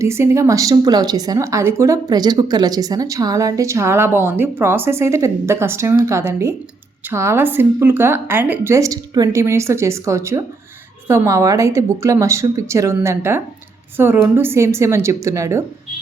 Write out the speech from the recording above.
రీసెంట్గా మష్రూమ్ పులావ్ చేశాను. అది కూడా ప్రెషర్ కుక్కర్లో చేశాను. చాలా అంటే చాలా బాగుంది. ప్రాసెస్ అయితే పెద్ద కష్టమేమి కాదండి, చాలా సింపుల్గా అండ్ జస్ట్ 20 మినిట్స్లో చేసుకోవచ్చు. సో మా వాడైతే బుక్లో మష్రూమ్ పిక్చర్ ఉందంట, సో రెండు సేమ్ సేమ్ అని చెప్తున్నాడు.